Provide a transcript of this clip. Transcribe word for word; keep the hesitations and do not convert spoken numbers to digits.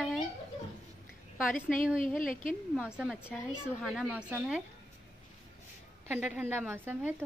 है, बारिश नहीं हुई है लेकिन मौसम अच्छा है, सुहाना मौसम है, ठंडा ठंडा मौसम है। तो।